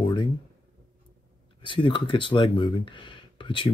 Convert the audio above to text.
Recording. I see the cricket's leg moving, but you